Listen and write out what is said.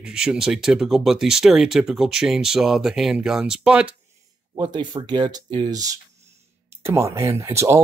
shouldn't say typical, but the stereotypical chainsaw, the handguns. But what they forget is, come on, man, it's all